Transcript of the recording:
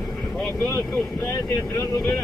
Ancora su 3 e.